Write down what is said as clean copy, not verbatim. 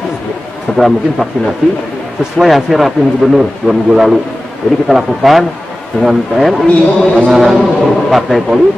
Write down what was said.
Segera mungkin vaksinasi sesuai hasil rapim gubernur 2 minggu lalu. Jadi kita lakukan dengan PMI, dengan partai politik.